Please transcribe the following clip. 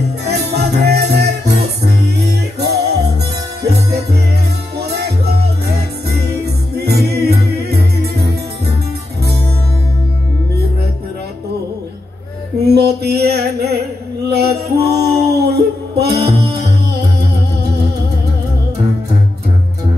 El padre de tus hijos, que hace tiempo dejó de existir. Mi retrato no tiene la culpa.